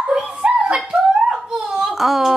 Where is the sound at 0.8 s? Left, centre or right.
Centre.